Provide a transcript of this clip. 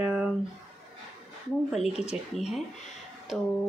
मूंगफली की चटनी है। तो।